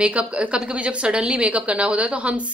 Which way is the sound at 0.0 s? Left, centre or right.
Right.